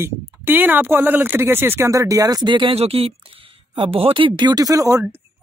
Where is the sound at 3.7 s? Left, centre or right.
Right.